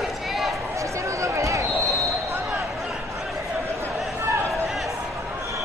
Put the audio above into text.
She said it was over there.